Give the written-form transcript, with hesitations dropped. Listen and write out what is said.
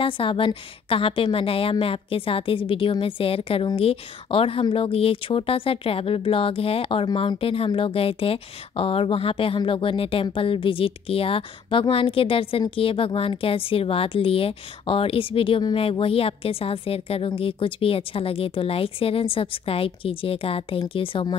सावन कहाँ पे मनाया मैं आपके साथ इस वीडियो में शेयर करूँगी। और हम लोग ये छोटा सा ट्रैवल ब्लॉग है और माउंटेन हम लोग गए थे और वहाँ पे हम लोगों ने टेंपल विजिट किया, भगवान के दर्शन किए, भगवान के आशीर्वाद लिए। और इस वीडियो में मैं वही आपके साथ शेयर करूँगी। कुछ भी अच्छा लगे तो like share and subscribe कीजिएगा। Thank you so much.